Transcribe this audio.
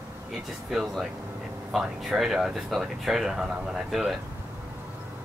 It just feels like finding treasure. I just feel like a treasure hunter when I do it.